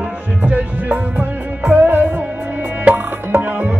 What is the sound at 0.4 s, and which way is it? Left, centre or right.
Music, right.